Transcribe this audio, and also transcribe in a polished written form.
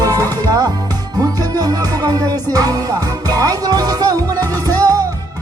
축제가 부천역 남부광장에서 열립니다. 많이들 오셔서 응원해주세요.